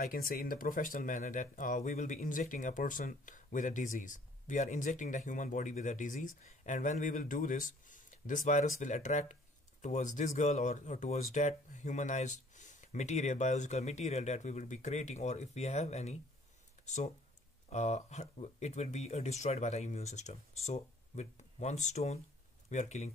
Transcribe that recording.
I can say in the professional manner that we will be injecting a person with a disease. We are injecting the human body with a disease, and when we will do this, this virus will attract towards this girl or towards that humanized material, biological material that we will be creating, or if we have any, so it will be destroyed by the immune system. So with one stone we are killing.